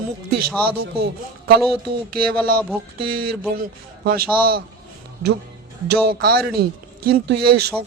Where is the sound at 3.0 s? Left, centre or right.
Right.